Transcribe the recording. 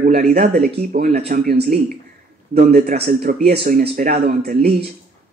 Irregularidad del equipo en la Champions League, donde tras el tropiezo inesperado ante el Liege,